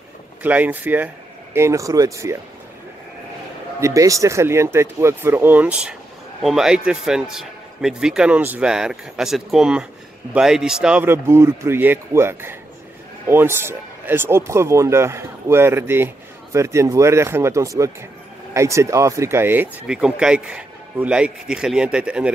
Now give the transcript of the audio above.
Kleinvee en grootvee. Die beste geleentheid ook vir ons om uit te vind met wie kan ons werk as dit kom by die Stawre Boer projek ook. Ons is opgewonde oor die verteenwoordiging wat ons ook uit Suid-Afrika het. Wie kom kyk hoe lyk die geleentheid in.